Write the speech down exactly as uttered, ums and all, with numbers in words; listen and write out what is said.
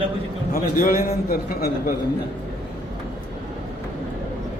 आम्ही दिवाळीनंतर ना.